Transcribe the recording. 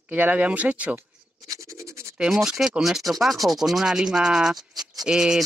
Que ya la habíamos hecho. Tenemos que con un estropajo o con una lima de